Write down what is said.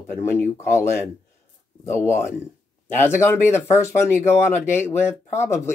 When you call in the one. Now, is it going to be the first one you go on a date with? Probably.